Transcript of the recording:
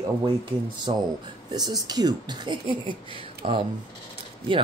Awakened Soul. This is cute. You know.